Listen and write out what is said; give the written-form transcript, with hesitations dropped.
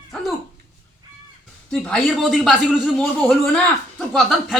চান্দু, তুই ভাইয়ের বউ দিকে বাঁচি গুলো যদি মোর বউ হলু না, তোর গর্দান।